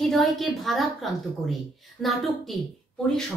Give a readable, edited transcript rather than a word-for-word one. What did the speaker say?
হৃদয়কে ভারাক্রান্ত করে নাটকটির।